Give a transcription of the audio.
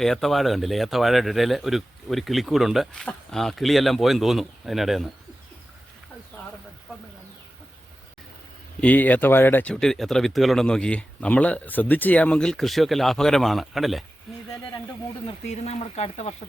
ഏത്തവാഴ കണ്ടില്ലേ? ഏത്തവാഴയുടെ ഇടയിൽ ഒരു കിളിക്കൂടുണ്ട്. ആ കിളിയെല്ലാം പോയെന്ന് തോന്നുന്നു അതിനിടയിൽ നിന്ന്. ഈ ഏത്തവാഴയുടെ ചുട്ടി എത്ര വിത്തുകളുണ്ടെന്ന് നോക്കി. നമ്മൾ ശ്രദ്ധിച്ച് ചെയ്യാമെങ്കിൽ കൃഷിയൊക്കെ ലാഭകരമാണ്. കണ്ടില്ലേ? ഇനി ഇതേ രണ്ട് മൂട് നിർത്തിയിരുന്ന നമ്മൾക്ക് അടുത്ത വർഷം.